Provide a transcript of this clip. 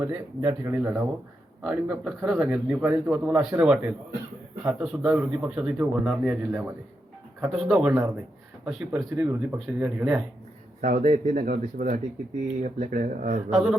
मध्ये या ठिकाणी लढावं. आणि मी आपलं खरं सांगेल, निकाल येईल तेव्हा तुम्हाला आश्चर्य वाटेल, खातंसुद्धा विरोधी पक्षाचं इथे उघडणार नाही, या जिल्ह्यामध्ये खातंसुद्धा उघडणार नाही, अशी परिस्थिती विरोधी पक्षाची या ठिकाणी आहे. सावदा येथे नगराध्यक्षपदासाठी किती आपल्याकडे अर्ज? अजून.